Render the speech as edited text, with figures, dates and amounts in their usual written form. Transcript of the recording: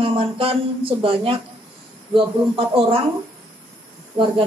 Mengamankan sebanyak 24 orang warga.